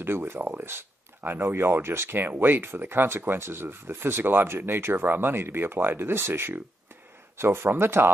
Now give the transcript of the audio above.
To do with all this. I know y'all just can't wait for the consequences of the physical object nature of our money to be applied to this issue. So from the top,